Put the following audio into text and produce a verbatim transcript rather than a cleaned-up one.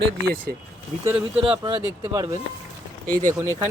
দিয়েছে। ভিতরে ভিতরে আপনারা দেখতে পারবেন। এই দেখুন এখানে।